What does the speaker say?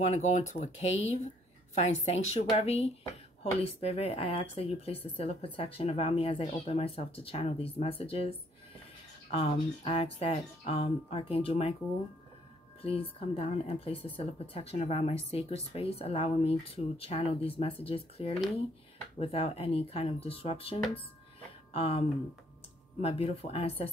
Want to go into a cave, find sanctuary. Holy Spirit, I ask that you place a seal of protection around me as I open myself to channel these messages. I ask that Archangel Michael, please come down and place a seal of protection around my sacred space, allowing me to channel these messages clearly without any kind of disruptions. My beautiful ancestors.